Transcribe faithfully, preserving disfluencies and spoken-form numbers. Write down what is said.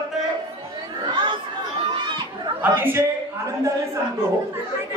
अतिशय आनंदाने सांगतो.